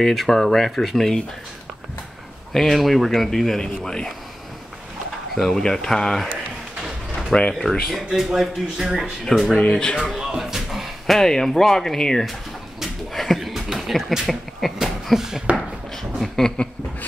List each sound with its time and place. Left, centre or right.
0.0 s speech: centre
2.5 s speech: centre
5.3 s speech: centre
7.3 s speech: centre
7.9 s speech: centre
9.2 s speech: centre
9.6 s speech: left
9.9 s music: centre
11.1 s speech: centre
12.8 s a sound: centre
14.2 s speech: centre
16.0 s a sound: centre